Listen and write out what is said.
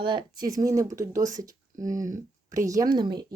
Але ці зміни будуть досить приємними.